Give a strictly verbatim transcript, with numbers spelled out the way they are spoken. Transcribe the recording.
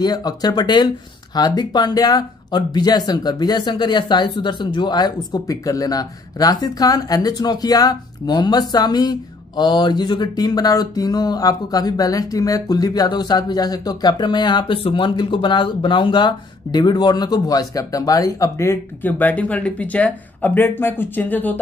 अक्षर पटेल, हार्दिक पांड्या और विजय शंकर। विजय शंकर या साई सुदर्शन जो आए उसको पिक कर लेना। Rashid Khan, N H Nokia, Mohammad सामी और ये जो कि टीम बना रहे हो तीनों आपको काफी बैलेंस टीम है। कुलदीप यादव के साथ भी जा सकते हो। कैप्टन मैं यहाँ पे शुभमन गिल को बना बनाऊंगा, डेविड वार्नर को वाइस कैप्टन। बारी अपडेट के batting friendly pitch है, अपडेट में कुछ चेंजेस होता।